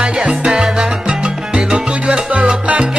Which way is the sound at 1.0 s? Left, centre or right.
Right.